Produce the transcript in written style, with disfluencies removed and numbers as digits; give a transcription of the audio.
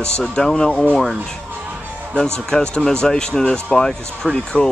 Sedona Orange. Done some customization of this bike. It's pretty cool.